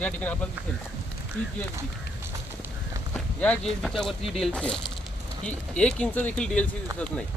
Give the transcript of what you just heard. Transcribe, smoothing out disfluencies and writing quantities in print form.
या ठिकाणी आपल्याला दिसेल ही GSB, या GSBच्या वरती DLC आहे, ही 1 इंच देखील DLC दिसत नाही.